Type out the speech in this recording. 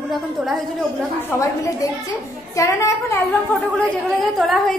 এখন তোলা হয়েছিল ওগুলো এখন সবাই মিলে দেখছে, কেননা এখন অ্যালবাম ফটোগুলো যেগুলো তোলা হয়েছে।